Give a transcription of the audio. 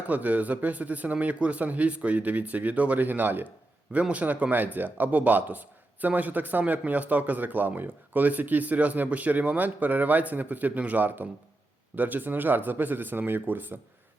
Переклади, записуйтеся на мої курси англійської і дивіться відео в оригіналі. Вимушена комедія або батос. Це майже так само, як моя вставка з рекламою, коли якийсь серйозний або щирий момент переривається непотрібним жартом. До речі, це не жарт, записуйтеся на мої курси.